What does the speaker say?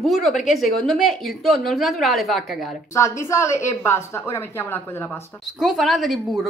Burro perché secondo me il tonno naturale fa cagare. Sal di sale e basta. Ora mettiamo l'acqua della pasta. Scofanata di burro.